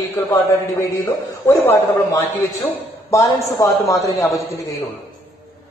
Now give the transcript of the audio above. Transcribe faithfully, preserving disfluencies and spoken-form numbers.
Equal പാർട്ടായിട്ട് divide ചെയ്യുന്നു. ഒരു പാർട്ട് നമ്മൾ മാറ്റി വെച്ചു. ബാലൻസ് പാർട്ട് മാത്രമേ ഇനി അഭിജിത്തിന്റെ കയ്യിലുള്ളൂ.